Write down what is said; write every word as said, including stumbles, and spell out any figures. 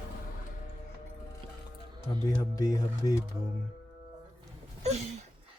Habi habi habi boom.